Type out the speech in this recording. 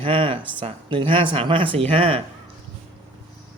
5 153545